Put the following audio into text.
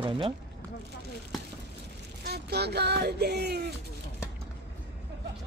그러면? 아빠가 돼.